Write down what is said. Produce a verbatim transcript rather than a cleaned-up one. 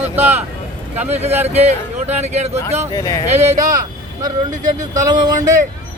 సంస్థ కమిషనర్ గారికి ఇవ్వడానికి ఇక్కడికి వచ్చాం. ఏదైనా మరి రెండు సెంట్లు స్థలం ఇవ్వండి.